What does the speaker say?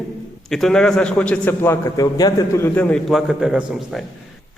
І то нараз аж хочеться плакати, обняти ту людину і плакати разом з нею.